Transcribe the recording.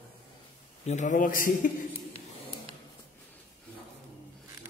Bien raro, ¿va que sí?